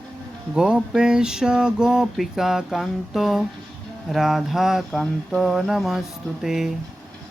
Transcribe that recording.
গোপেশ গোপিকাকান্ত রাধাকান্ত নমস্তুতে।